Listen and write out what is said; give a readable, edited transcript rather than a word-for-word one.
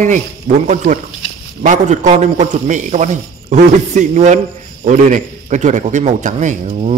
Này, bốn con chuột, ba con chuột con với một con chuột mẹ các bạn này. Ôi xịn luôn. Ôi đây này, con chuột này có cái màu trắng này.